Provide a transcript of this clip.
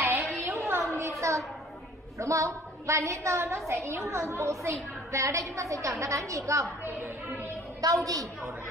Sẽ yếu hơn nitơ, đúng không? Và nitơ nó sẽ yếu hơn oxy. Và ở đây chúng ta sẽ chọn đáp án gì con? Câu gì?